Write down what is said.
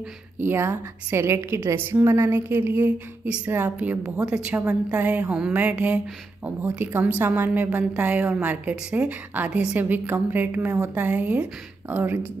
या सैलेड की ड्रेसिंग बनाने के लिए। इस तरह आप ये बहुत अच्छा बनता है, होममेड है और बहुत ही कम सामान में बनता है और मार्केट से आधे से भी कम रेट में होता है ये। और।